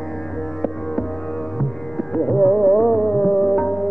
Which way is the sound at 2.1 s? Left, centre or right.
Centre.